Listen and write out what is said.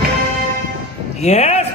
Yes!